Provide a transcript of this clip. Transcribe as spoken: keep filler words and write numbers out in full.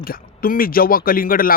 घ्या. तुम्ही जेव्हा कलिंगड.